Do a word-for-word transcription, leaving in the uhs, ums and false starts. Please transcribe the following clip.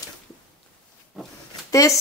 This